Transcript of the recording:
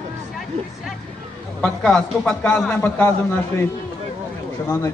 Подказку, подказываем, подказываем нашай шаноўнай.